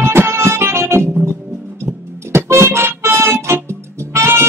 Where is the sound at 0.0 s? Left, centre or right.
Right.